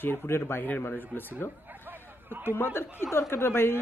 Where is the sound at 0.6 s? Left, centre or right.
Left.